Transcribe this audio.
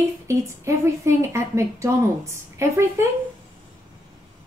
Keith eats everything at McDonald's. Everything?